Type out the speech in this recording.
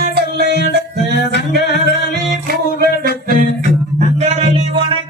எடுத்து தங்கரளி பூவெடுத்து தங்கரளி உனக்கு.